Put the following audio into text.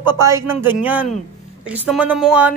Papayag ng ganyan. Tigas naman ang mukha.